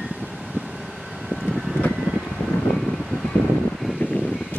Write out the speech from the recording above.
(no speech)